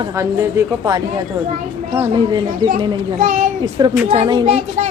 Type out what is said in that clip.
अंदर देखो, पानी है तो अभी। हाँ, नहीं देना, देखने नहीं जाना, इस तरफ जाना ही नहीं।